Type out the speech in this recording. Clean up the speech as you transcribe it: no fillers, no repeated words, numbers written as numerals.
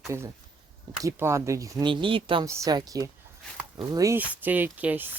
Які падають, гнилі там всякі, листя якесь.